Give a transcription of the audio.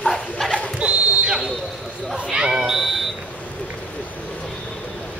Oh.